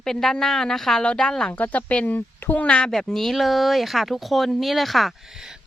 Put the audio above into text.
เป็นด้านหน้านะคะ แล้วด้านหลังก็จะเป็นทุ่งนาแบบนี้เลยค่ะ ทุกคนนี่เลยค่ะ